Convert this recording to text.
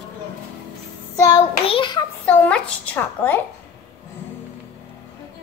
So we have so much chocolate.